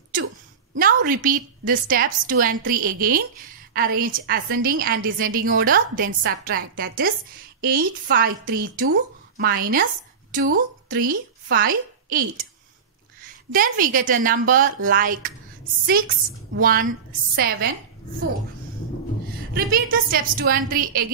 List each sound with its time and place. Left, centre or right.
0.7 s a woman's voice: right
16.5 s a woman's voice: right
19.5 s a woman's voice: right